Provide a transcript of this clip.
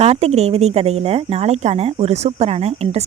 கார்த்திக் ரேவதி கதையில் நாளைக்கான ஒரு சூப்பரான இன்ட்ரெஸ்ட்.